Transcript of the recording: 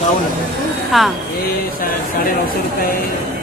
Gown. ये 950 रुपये.